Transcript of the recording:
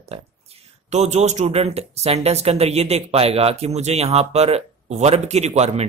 है। तो जो स्टूडेंट सेंटेंस के अंदर ये देख पाएगा कि मुझे यहाँ पर वर्ब की रिक्वायरमेंट।